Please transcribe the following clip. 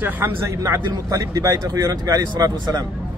Hamza ibn Abdul Muttalib di bàyyi taxu yonent bi alayhi salaatu wasalaam.